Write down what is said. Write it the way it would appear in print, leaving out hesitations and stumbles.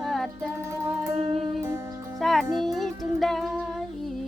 ติใด ชาตินี้จึงได้